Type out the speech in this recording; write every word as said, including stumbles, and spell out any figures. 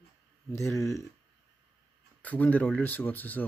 내일 두 군데를 올릴 수가 없어서.